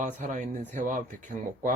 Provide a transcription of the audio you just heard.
살아있는 새와 백향목과.